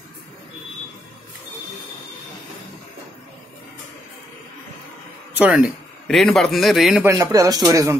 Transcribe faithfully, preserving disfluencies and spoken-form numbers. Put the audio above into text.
చూడండి, రెయిన్ పడుతుంది. రెయిన్ పడినప్పుడు ఎలా స్టోరేజ్ ఉంటుంది.